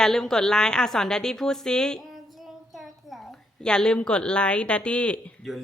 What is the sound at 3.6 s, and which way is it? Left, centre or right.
A woman's voice, centre.